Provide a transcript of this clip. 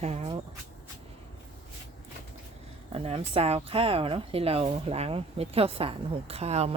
ช้า เอาน้ำซาวข้าวเนาะที่เราล้างเม็ดข้าวสารหุงข้าวมา